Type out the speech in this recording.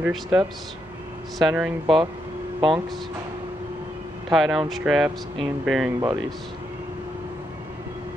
Steps, centering bunks, tie down straps, and bearing buddies.